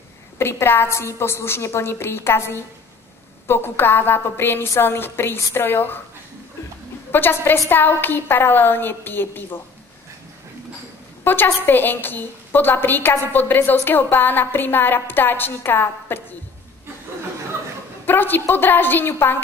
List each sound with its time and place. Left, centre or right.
0.4 s a woman's voice: left
7.1 s a woman's voice: left
11.2 s a woman's voice: left
18.0 s a woman's voice: left